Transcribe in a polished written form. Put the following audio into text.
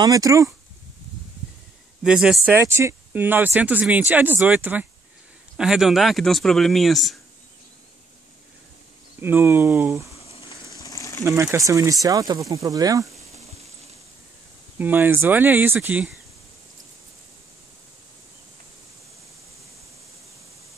Quilômetro 17.920. É 18, vai. Arredondar, que dá uns probleminhas na marcação inicial, tava com problema. Mas olha isso aqui.